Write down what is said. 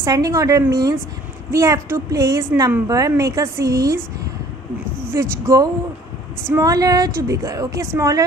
Ascending order means we have to place number, make a series which go smaller to bigger. Okay, smaller.